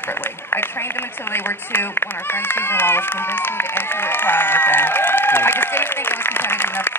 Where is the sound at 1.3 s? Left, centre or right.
Left.